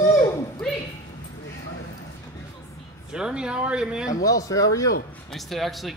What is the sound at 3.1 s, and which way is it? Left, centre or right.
Speech, centre.